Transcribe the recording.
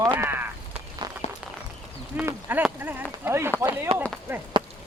Ale, ale, ale. Ay, paliw.